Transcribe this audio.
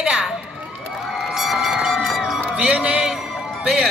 Vianney.